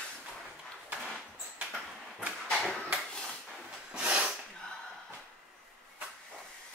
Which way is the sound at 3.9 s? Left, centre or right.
Centre.